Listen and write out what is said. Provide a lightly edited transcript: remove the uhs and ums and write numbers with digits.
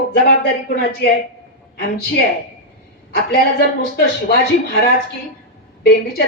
जबाबदारी कुणाची आहे? आमची आहे. आपल्याला जर नुसतं शिवाजी महाराज की बेंबीच्या.